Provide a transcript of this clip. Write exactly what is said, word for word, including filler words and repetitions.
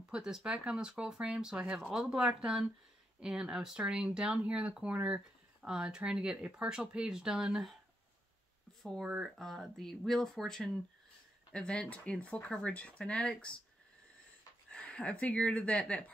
Put this back on the scroll frame so I have all the black done, and I was starting down here in the corner, uh, trying to get a partial page done for uh, the Wheel of Fortune event in Full Coverage Fanatics. I figured that that